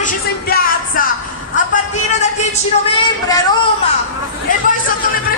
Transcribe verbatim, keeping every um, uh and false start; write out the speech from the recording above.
Scesa in piazza a partire dal dieci novembre a Roma e poi sotto le